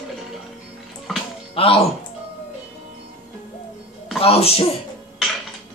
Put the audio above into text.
아우! 아우, 씨!